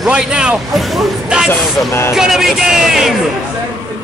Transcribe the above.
Right now, that's over, man. Gonna be game!